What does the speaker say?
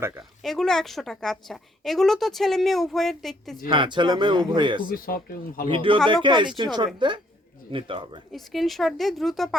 টাকা। এগুলো 100 টাকা। আচ্ছা, এগুলো তো ছেলে মেয়ে উভয়ের দেখতেছি। হ্যাঁ, ছেলে মেয়ে উভয়ই আছে। খুবই সফট এবং ভালো। ভিডিও দেখে স্ক্রিনশট দিয়ে নিতে হবে। স্ক্রিনশট দিয়ে দ্রুত।